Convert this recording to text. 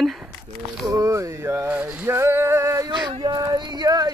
Oh yeah, yeah, oh yeah, yeah.